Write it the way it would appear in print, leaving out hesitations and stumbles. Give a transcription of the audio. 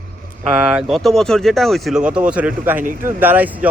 গত বছর যেটা হয়েছিল, গত বছর একটু কাহিনী একটু দাঁড়াইছি।